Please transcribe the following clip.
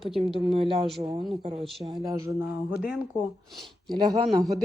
Потім думаю, ляжу, ну, коротше, ляжу на годинку. Лягла на годинку.